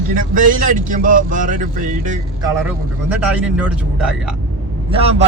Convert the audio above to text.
വെയിലടിക്കുമ്പോ വേറൊരു fade colour കൊടുക്കും. എന്നിട്ട് അതിന് എന്നോട് ചൂടാകുക. ഞാൻ.